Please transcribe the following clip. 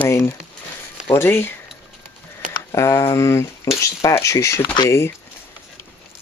Main body, which the battery should be.